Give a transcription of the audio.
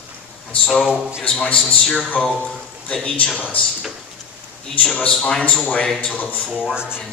And so it is my sincere hope that each of us finds a way to look forward and